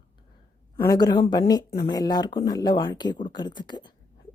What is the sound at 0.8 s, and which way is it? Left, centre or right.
A woman's voice, centre.